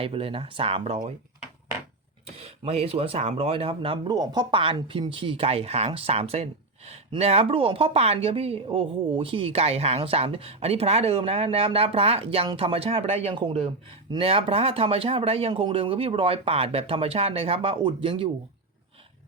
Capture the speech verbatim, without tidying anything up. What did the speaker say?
ไปเลยนะสามร้อย มเหสวนสามร้อยนะครับนะหลวงพ่อปานพิมพ์ขี่ไก่หางสามเส้น นะครับหลวงพ่อปานครับพี่โอ้โหขี่ไก่หางสามอันนี้พระเดิมนะนะครับนะพระยังธรรมชาติพระยังคงเดิมนะครับพระธรรมชาติพระยังคงเดิมครับพี่รอยปาดแบบธรรมชาตินะครับมาอุดยังอยู่